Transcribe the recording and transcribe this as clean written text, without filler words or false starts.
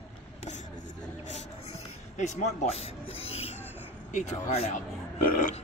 Hey, smart boy. Eat your heart out.